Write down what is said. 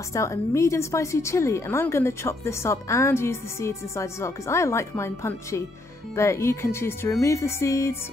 Out a medium spicy chilli, and I'm going to chop this up and use the seeds inside as well because I like mine punchy, but you can choose to remove the seeds.